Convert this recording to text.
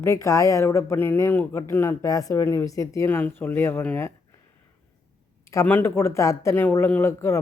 அப்படியே காய் அறுவடை பண்ணினே உங்கள்கிட்ட நான் பேச வேண்டிய விஷயத்தையும் நான் சொல்லிடுறேங்க. கமெண்ட் கொடுத்த அத்தனை உள்ளங்களுக்கும்.